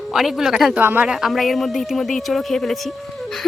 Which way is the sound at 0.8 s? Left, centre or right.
Right.